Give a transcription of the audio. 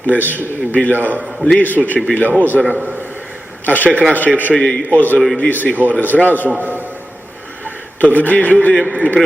Десь біля лісу чи біля озера. А ще краще, якщо є і озеро, і ліс, і гори зразу, то тоді люди.